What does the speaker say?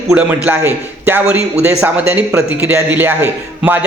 पुढे म्हटलं आहे. त्यावरही उदय सामंत यांनी प्रतिक्रिया दिली आहे. माझ्या.